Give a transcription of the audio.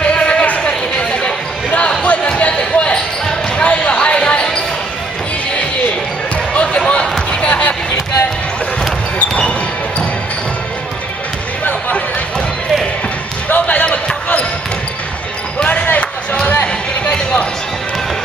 しっかりディフェンスだけ。裏は声だけやって声。入るは入る入る。イージーイージー。オッケー、もう切り替え早く切り替え。今のファウルじゃない。どんまいどんまい、取られないことはしょうがない。切り替えていこう。